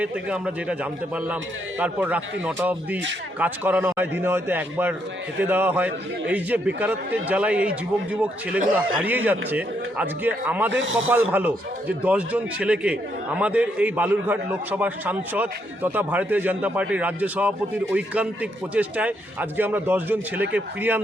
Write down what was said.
থেকে আমরা যেটা জানতে পারলাম, তারপর রাত্রি 9টা অবধি কাজ করানো হয়, দিনে হয়তো একবার খেতে দেওয়া হয়। এই যে বেকারত্বের জ্বালায় এই যুবক যুবক ছেলেগুলো হারিয়ে যাচ্ছে, আজকে আমাদের কপাল ভালো যে 10 জন ছেলেকে আমাদের এই বালুরঘাট লোকসভার সাংসদ তথা ভারতীয় জনতা পার্টির রাজ্য সভাপতির ঐকান্তিক প্রচেষ্টায় আজকে আমরা 10 জন ছেলেকে ফিরিয়ে।